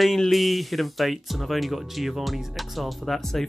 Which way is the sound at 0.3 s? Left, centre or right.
Centre.